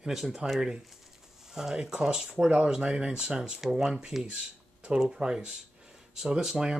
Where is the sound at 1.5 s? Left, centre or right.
Centre.